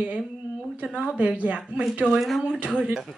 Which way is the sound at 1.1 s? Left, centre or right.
Right.